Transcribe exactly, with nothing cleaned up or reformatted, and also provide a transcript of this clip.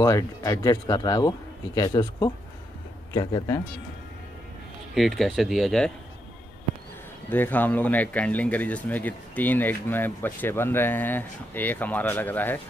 वो एडजस्ट कर रहा है वो कि कैसे उसको क्या कहते हैं हीट कैसे दिया जाए। देखा हम लोगों ने एक कैंडलिंग करी जिसमें कि तीन एग में बच्चे बन रहे हैं, एक हमारा लग रहा है।